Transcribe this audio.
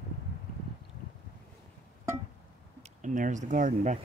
And there's the garden back.